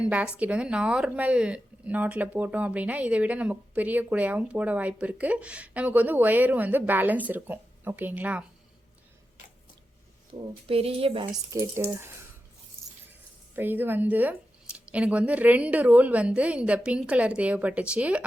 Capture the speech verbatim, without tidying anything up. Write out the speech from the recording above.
Basket வந்து normal நாட்டில் போட்டோம் அப்படின்னா இதை விட நமக்கு பெரிய கூடையாகவும் போட வாய்ப்பு இருக்குது. நமக்கு வந்து ஒயரும் வந்து பேலன்ஸ் இருக்கும். ஓகேங்களா? இப்போ பெரிய பேஸ்கெட்டு, இப்போ இது வந்து எனக்கு வந்து ரெண்டு ரோல் வந்து இந்த பிங்க் கலர் தேவைப்பட்டுச்சு.